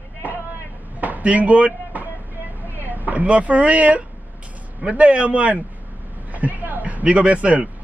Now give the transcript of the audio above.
Thing good? But for real? Me there, man. Big up yourself.